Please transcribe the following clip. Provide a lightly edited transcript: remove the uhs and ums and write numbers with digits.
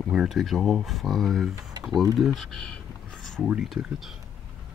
Winner takes all 5 glow discs, 40 tickets.